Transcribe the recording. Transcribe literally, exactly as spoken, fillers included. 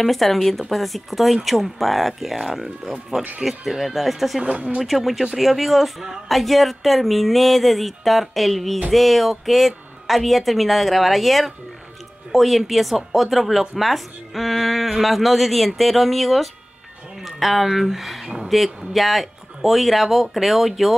Me estarán viendo pues así toda enchompada que ando, porque de verdad está haciendo mucho, mucho frío, amigos. Ayer terminé de editar el video que había terminado de grabar ayer. Hoy empiezo otro vlog más, mmm, más no de día entero, amigos. Um, de, ya hoy grabo, creo yo.